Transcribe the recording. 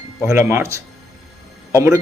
1 March.